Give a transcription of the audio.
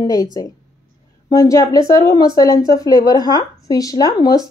द्यायचं आहे, म्हणजे आपल्या सर्व मसाल्यांचा फ्लेवर हा फिशला मस्त.